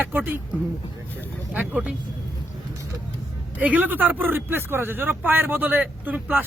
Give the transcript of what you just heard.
1 কোটি, 1 কোটি। এগুলো তো তারপরে রিপ্লেস করা যায়। ধরো পায়ের বদলে তুমি।